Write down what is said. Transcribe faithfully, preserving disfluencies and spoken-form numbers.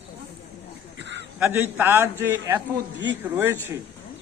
কাজেই তার যে এত দিক রয়েছে।